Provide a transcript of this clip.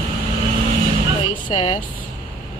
Choices.